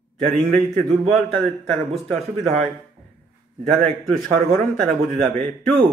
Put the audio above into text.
যারা ইংরেজিতে দুর্বল তারা বুঝতে অসুবিধা হয়, যারা একটু সরগরম তারা বুঝে যাবে। টু।